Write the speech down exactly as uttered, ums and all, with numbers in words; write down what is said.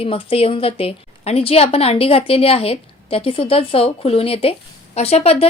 मस्त येऊन जाते आणि जी आपण अंडी घातलेली आहेत त्याची सुद्धा चव खुलून येते. अशा पद्धतीने.